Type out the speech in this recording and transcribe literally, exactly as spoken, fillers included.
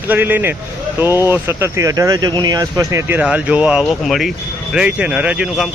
કરી લઈને તો સત્તરથી અઢાર હજાર ગુણી આસપાસની અત્યારે હાલ જોવા આવક મળી રહી છે અને હરાજીનું કામ.